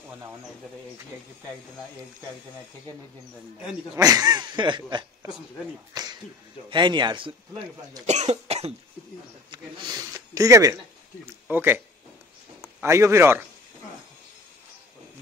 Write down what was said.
होना होना इधर एक एक पैक देना, एक पैक देना, ठीक है, नहीं दिन। है नहीं, कसम से है नहीं। है नहीं यार। ठीक है फिर, ओके, आइयो फिर और।